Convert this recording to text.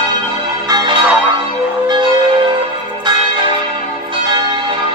(no speech)